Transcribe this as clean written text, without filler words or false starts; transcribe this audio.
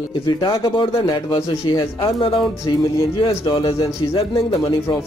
If we talk about the net worth, so she has earned around 3 million US dollars and she's earning the money from